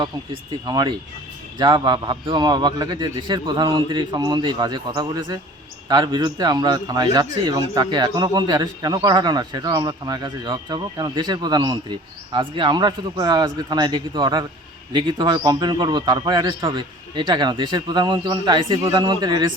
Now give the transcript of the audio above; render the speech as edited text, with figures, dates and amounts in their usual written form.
রকম কিস্তি খামারি, যা ভাবতেও আমার অবাক লাগে যে দেশের প্রধানমন্ত্রী সম্বন্ধে এই বাজে কথা বলেছে। তার বিরুদ্ধে আমরা থানায় যাচ্ছি এবং তাকে এখনও পর্যন্ত অ্যারেস্ট কেন করা হলো না সেটাও আমরা থানার কাছে জবাব চাবো। কেন দেশের প্রধানমন্ত্রী, আজকে আমরা শুধু আজকে থানায় লিখিত অর্ডার লিখিতভাবে কমপ্লেন করবো, তারপরে অ্যারেস্ট হবে, এটা কেন? দেশের প্রধানমন্ত্রী মানে তো আইসি প্রধানমন্ত্রীর অ্যারেস্ট।